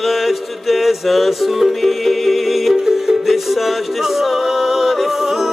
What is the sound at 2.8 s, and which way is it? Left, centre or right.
Music, centre.